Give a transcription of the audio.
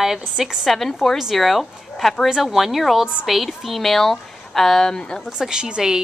6740. Pepper is a 1-year-old spayed female. It looks like she's a